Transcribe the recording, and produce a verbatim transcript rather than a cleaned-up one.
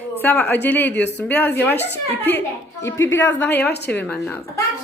Sen bak acele ediyorsun. Biraz yavaş ipi ipi biraz daha yavaş çevirmen lazım. Bak.